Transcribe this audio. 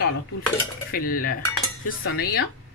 على طول فوق في الصينية.